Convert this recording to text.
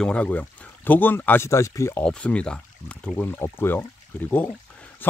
하고요. 독은 아시다시피 없습니다. 독은 없고요. 그리고